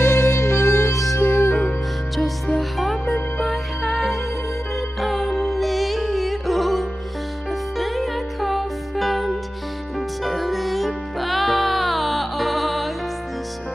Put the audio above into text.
Miss you, just the hum in my head and only you. A thing I call friend until it parts. This.